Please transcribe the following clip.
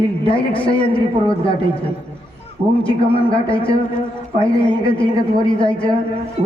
Direct Sahyadri पर्वत गाठायचं, ओमची कमान गाठायचं, पाहिले हिंगत हिंगत वरी जायचं.